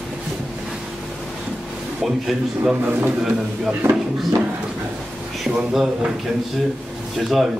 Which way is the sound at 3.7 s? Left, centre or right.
Right.